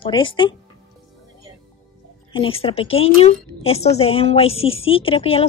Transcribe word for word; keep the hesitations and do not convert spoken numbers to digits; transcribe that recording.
Por este. En extra pequeño. Estos de N Y C C, creo que ya los